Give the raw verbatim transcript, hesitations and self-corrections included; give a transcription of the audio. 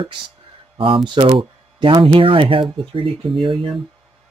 Um, so down here I have the three D Chameleon.